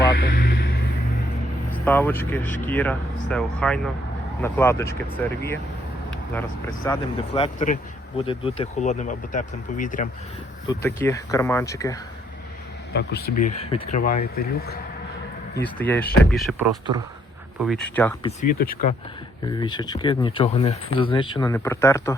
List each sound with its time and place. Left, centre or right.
0.2 s vehicle: left
1.7 s speech: centre
6.8 s speech: centre
10.7 s speech: centre
12.9 s speech: left
13.4 s speech: left
15.6 s speech: centre
17.7 s speech: centre
18.3 s speech: left
19.5 s speech: centre